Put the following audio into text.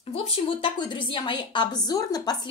В общем, вот такой, друзья мои, обзор на последний.